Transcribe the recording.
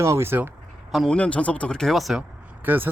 하고 있어요. 한 5년 전서부터 그렇게 해왔어요. 그래서.